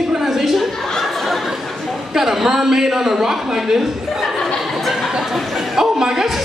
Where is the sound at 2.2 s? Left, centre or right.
Centre.